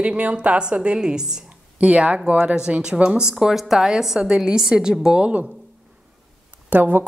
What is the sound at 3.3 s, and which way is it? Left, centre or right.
A woman's voice, centre.